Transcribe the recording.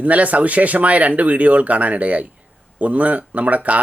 ഇന്നലെ സവിശേഷമായ രണ്ട് വീഡിയോകൾ കാണാനിടയായി. ഒന്ന് നമ്മുടെ.